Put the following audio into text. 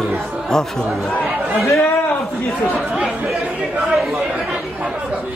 Aferin ya. Hadi artık yeter.